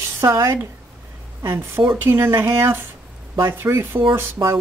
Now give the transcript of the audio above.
Side and 14.5 by 3/4 by